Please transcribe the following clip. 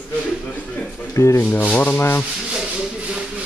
Переговорная.